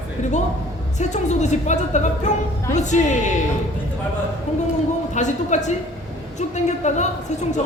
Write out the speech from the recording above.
그리고 새총 쏘듯이 빠졌다가 평! 그렇지. 콩콩콩콩 다시 똑같이 쭉 당겼다가 새총처럼.